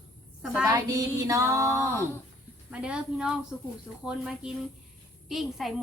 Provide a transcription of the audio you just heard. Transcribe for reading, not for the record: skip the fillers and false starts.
สบายดีพี่น้อง มาเด้อพี่น้องสุขุสุคนมากินปิ้งใส่หมู